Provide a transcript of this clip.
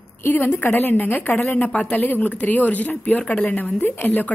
இது வந்து கடலெண்ணெய்ங்க. கடலெண்ணெய் பார்த்தாலே உங்களுக்கு தெரியும், ஒரிஜினல் பியூர் கடலெண்ணெய் வந்து எல்லோ.